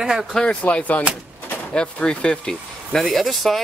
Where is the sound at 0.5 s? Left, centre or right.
Left.